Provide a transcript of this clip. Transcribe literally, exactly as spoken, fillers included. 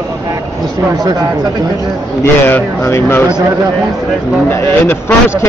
That's twenty seconds for the Yeah, I mean most. In the first case.